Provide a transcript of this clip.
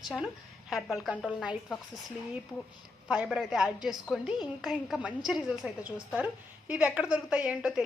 ఇచ్చాను. Herbal control, night works, sleep, fibre అయితే add చేసుకోండి. ఇంకా ఇంకా మంచి రిజల్ట్స్ అయితే చూస్తారు. ఇవి ఎక్కడ దొరుకుతాయి ఏంటో.